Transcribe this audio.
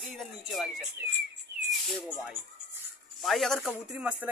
इधर नीचे वाली छत पे देखो भाई, भाई अगर कबूतरी मस्त।